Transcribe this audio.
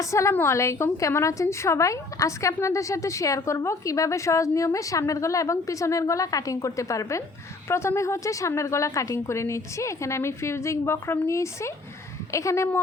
আসসালামু আলাইকুম, কেমন আছেন সবাই? আজকে আপনাদের সাথে শেয়ার করব কিভাবে সহজ নিয়মে সামনের গলা এবং পিছনের গলা কাটিং করতে পারবেন। প্রথমে হচ্ছে সামনের গলা কাটিং করে নিচ্ছি। এখানে আমি ফিউজিং বক্রম নিয়েছি। এখানে।